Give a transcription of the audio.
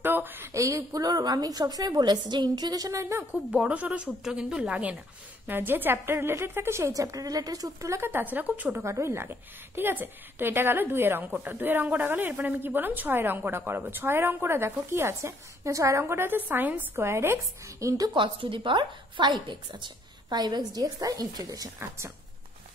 এইগুলোর আমি সবসময় বলে এসেছি যে ইন্টিগ্রেশনের না খুব বড় সড়ো সূত্র কিন্তু লাগে না, যে চ্যাপ্টার রিলেটেড থাকে সেই চ্যাপ্টার রিলেটেড সূত্র লাগে, তাছাড়া খুব ছোটখাটোই লাগে, ঠিক আছে? তো এটা গেল দুইয়ের অঙ্কটা, দুইয়ের অঙ্কটা গেল। এরপর আমি কি বললাম, ছয়ের অঙ্কটা করাবো। ছয়ের অঙ্কটা দেখো কি আছে, ছয়ের অঙ্কটা আছে sine square x into cos to the power 5x আছে, 5x dx তার ইন্টিগ্রেশন। আচ্ছা।